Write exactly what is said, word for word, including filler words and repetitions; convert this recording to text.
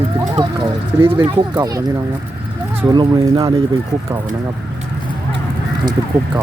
เป็นคุกเก่าที่นี้จะเป็นคุกเก่านะพี่น้องครับ สวนลมในหน้านี่จะเป็นคุกเก่านะครับ มันเป็นคุกเก่า